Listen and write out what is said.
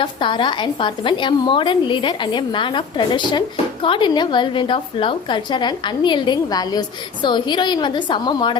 Of Tara and Parthiban, a modern leader and a man of tradition caught in a whirlwind of love, culture and unyielding values. So heroine வந்து செம்ம modern.